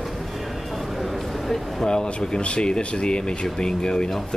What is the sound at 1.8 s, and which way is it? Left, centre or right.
Speech, left.